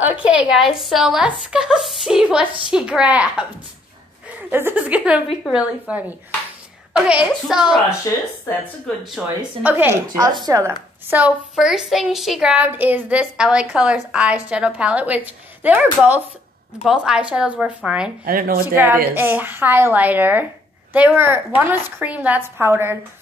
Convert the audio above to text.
Okay, guys, so let's go see what she grabbed. This is gonna be really funny. Okay, Two so brushes, that's a good choice. And okay, I'll show them. So first thing she grabbed is this LA Colors eyeshadow palette, which they were both eyeshadows were fine. I don't know what that is. She grabbed a highlighter. They were, one was cream, that's powdered.